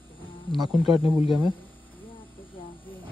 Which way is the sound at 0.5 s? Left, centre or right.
Centre.